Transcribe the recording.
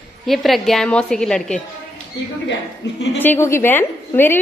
ये प्रज्ञा है मौसी की लड़के, चीकू की बहन, मेरी।